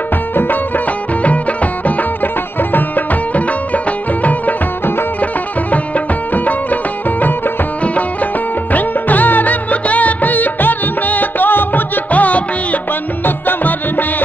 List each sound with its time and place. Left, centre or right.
0.4 s music: left
1.2 s music: left
3.3 s music: left
7.8 s music: left
8.7 s music: left
13.2 s music: left